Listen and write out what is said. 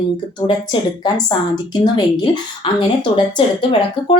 നിങ്ങൾക്ക് തുടച്ചെടുക്കാൻ സാധിക്കുന്നുവെങ്കിൽ അങ്ങനെ തുടച്ചെടുത്ത് വിളക്ക്.